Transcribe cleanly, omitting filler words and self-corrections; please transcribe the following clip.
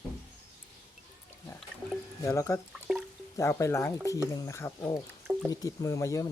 เดี๋ยวเราก็ จะเอาไปล้างอีกทีหนึ่งนะครับ โอ้ มีติดมือมาเยอะ